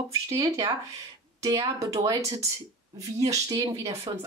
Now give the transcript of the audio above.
steht, ja, der bedeutet, wir stehen wieder für uns.